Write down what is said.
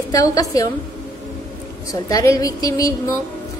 Esta ocasión, soltar el victimismo,